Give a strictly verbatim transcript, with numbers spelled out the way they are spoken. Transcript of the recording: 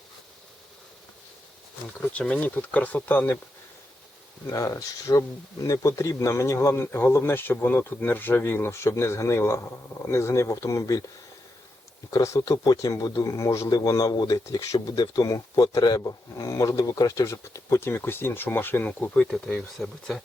Ну, коротше, мені тут красота не, а, щоб не потрібна, мені головне, головне, щоб воно тут не ржавіло, щоб не згнило, не згнив автомобіль. Красоту потім буду, можливо, наводити, якщо буде в тому потреба. Можливо, краще вже потім якусь іншу машину купити та і все, бо це.